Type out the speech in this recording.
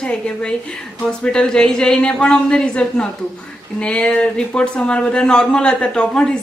છે કે ભાઈ, હોસ્પિટલ જઈ જઈને પણ અમને રિઝલ્ટ નહોતું ને રિપોર્ટ્સ અમારા બધા નોર્મલ હતા તો પણ.